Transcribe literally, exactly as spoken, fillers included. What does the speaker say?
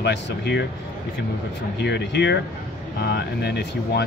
Devices over here, you can move it from here to here. Uh, and then if you want